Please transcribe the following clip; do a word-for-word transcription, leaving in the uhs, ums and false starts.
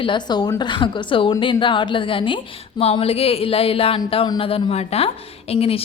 ఇలా సౌండ్ రాకు సౌండ్ ఏం రావట్లేదు కానీ మామూలుగా ఇలా ఇలా అంటా ఉన్నదనమాట. ఇంక.